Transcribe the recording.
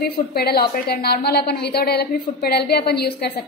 Foot pedal operate कर। Normal अपन without electric foot pedal भी अपन use कर सकते।